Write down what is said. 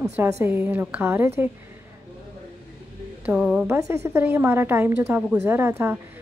इस तरह से ये लोग खा रहे थे। तो बस इसी तरह ही हमारा टाइम जो था वो गुज़र रहा था।